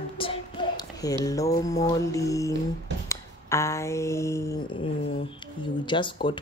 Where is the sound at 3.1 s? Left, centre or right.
Centre.